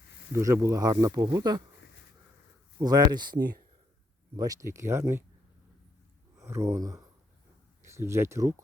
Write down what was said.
Дуже була гарна погода у вересні. Бачите, який гарний грона. Якщо взяти руку.